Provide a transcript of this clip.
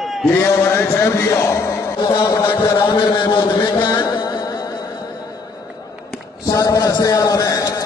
جیو وڑائچ صاحب جیو۔ جناب ڈاکٹر عامر محمود میکن، سرپرست اعلیٰ میچ۔